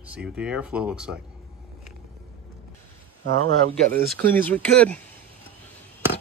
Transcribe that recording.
See what the airflow looks like. All right, we got it as clean as we could.